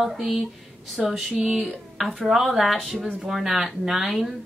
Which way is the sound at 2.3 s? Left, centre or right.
Centre.